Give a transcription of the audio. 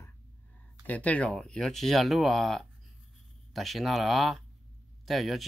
Ces tej zaum yuav tsis yog lub tam sim no lawm os, tej zaum yuav tsis.